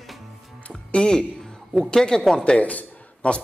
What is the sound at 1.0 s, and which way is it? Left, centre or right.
Speech, left.